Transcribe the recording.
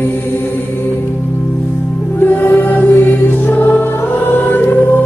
Величаю.